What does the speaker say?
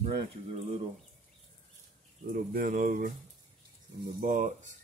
Branches are a little bent over from the box.